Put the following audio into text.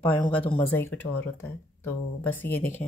पायों का तो मज़ा ही कुछ और होता है। तो बस ये देखें।